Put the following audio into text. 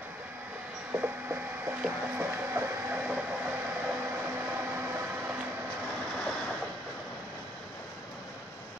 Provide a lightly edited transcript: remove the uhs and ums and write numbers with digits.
(no speech)